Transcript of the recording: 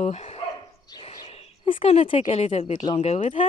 It's gonna take a little bit longer with her.